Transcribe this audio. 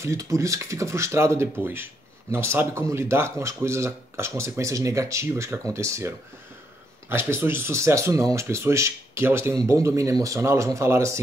Por isso que fica frustrada depois. Não sabe como lidar com as coisas, as consequências negativas que aconteceram. As pessoas de sucesso não. As pessoas que elas têm um bom domínio emocional, elas vão falar assim: